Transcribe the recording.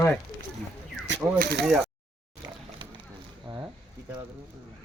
হ্যাঁ।